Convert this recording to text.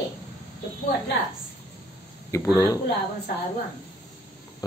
చెప్పు అట్లా. ఇప్పుడు నాకు లాభం సారు అను.